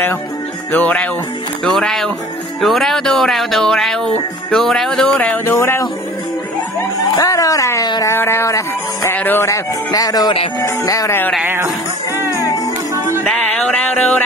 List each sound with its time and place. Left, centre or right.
0.7 s speech: left
1.6 s speech: centre
5.0 s speech: centre
5.4 s speech: left
7.2 s speech: left
8.2 s speech: left
9.1 s speech: left
9.5 s speech: left
11.4 s music: right
12.3 s music: left
13.6 s music: centre